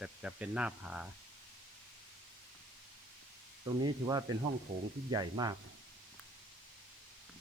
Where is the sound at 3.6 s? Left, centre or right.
Centre.